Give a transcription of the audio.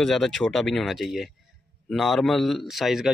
ज़्यादा छोटा भी नहीं होना चाहिए, नॉर्मल साइज़ का।